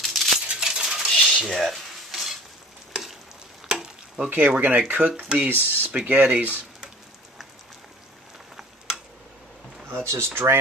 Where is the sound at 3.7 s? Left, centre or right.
Centre.